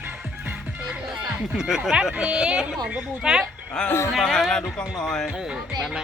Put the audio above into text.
แป๊บนี้ น้ำหอมก็บลูทูธ แป๊บ อ้าวมาหันหน้าดูกล้องหน่อย เออมา